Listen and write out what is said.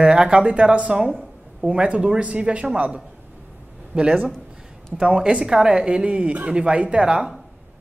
A cada iteração, o método receive é chamado. Beleza? Então, esse cara, ele vai iterar.